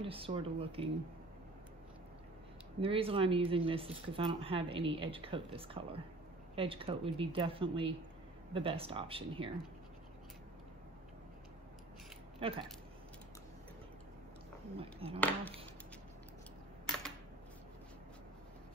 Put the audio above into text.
Just sort of looking. And the reason why I'm using this is because I don't have any edge coat this color. Edge coat would be definitely the best option here. Okay. Wipe that off.